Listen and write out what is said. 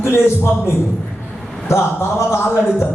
లేచిపోతుంది మీకు. తర్వాత వాళ్ళు అడుగుతారు.